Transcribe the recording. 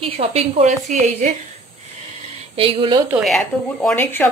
কি শপিং করেছি এই যে এইগুলো, তো এত অনেক।